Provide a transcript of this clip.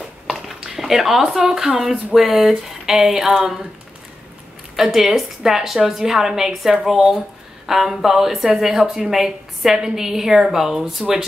It also comes with a disc that shows you how to make several bows. It says it helps you make 70 hair bows, which